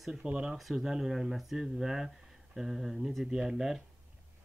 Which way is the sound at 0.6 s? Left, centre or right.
Centre.